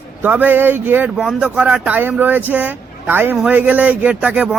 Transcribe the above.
তবে এই গেট বন্ধ করার টাইম রয়েছে, টাইম হয়ে গেলে এই গেটটাকে।